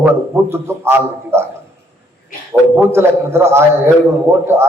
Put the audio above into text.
ஒவ்வொரு பூத்துக்கும் ஆள் இருக்கிறார்கள். ஒரு பூத்துல கிட்டத்தட்ட 700 ஓட்டு.